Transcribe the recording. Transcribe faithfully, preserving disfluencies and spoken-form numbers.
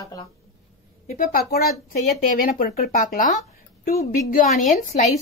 பார்க்கலாம். இப்போ பக்கோடா செய்ய தேவையான பொருட்கள் பார்க்கலாம். Two big onion slice.